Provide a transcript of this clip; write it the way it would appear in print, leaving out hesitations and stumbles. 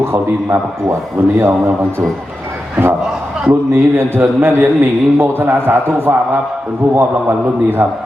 เขาดินมาประกวด วันนี้เอาแม่พันสุด นะครับ รุ่นนี้เรียนเชิญแม่เลี้ยงหนิงโมทนาสาธุฟาร์มครับ เป็นผู้มอบรางวัลรุ่นนี้ครับ